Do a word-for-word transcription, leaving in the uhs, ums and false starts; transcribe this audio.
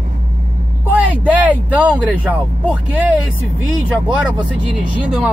Qual é a ideia então, Grejalvo? Por que esse vídeo agora você dirigindo em uma